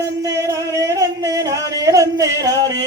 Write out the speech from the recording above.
நன்னே நானே நன்னே நானே நன்னே நானே.